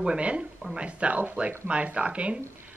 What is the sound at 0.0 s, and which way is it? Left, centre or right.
Speech, right.